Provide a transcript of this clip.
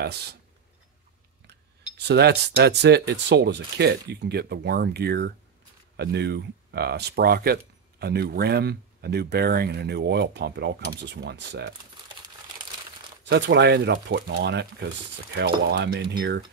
S. So that's it. It's sold as a kit. You can get the worm gear, a new sprocket, a new rim, a new bearing, and a new oil pump. It all comes as one set. So that's what I ended up putting on it, because it's like, hell, while I'm in here.